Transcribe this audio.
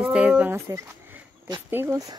Ustedes van a ser testigos.